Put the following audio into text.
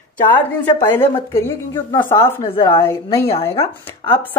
4 दिन से पहले मत करिए क्योंकि उतना साफ नजर नहीं आएगा। आप।